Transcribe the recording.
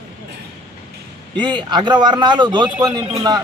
ఈ అగ్రవర్ణాలు దోచుకొని తింటున్న.